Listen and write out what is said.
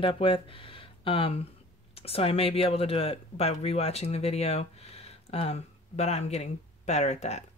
Up with. So I may be able to do it by rewatching the video, but I'm getting better at that.